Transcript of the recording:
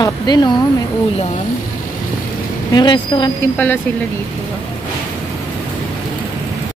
Sarap din oh, may ulam. May restaurant din pala sila dito.